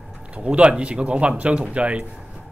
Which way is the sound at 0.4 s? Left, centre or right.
Right.